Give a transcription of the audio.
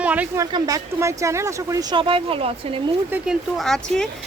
আলাইকুম, welcome back to my channel. আশা করি সবাই ভালো আছেন। এই মুহূর্তে কিন্তু আছি।